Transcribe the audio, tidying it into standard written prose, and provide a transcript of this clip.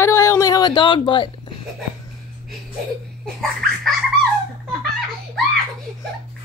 Why do I only have a dog butt?